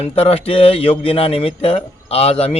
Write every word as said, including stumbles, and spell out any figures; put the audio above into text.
आंतरराष्ट्रीय योग दिनानिमित्त आज आम्ही.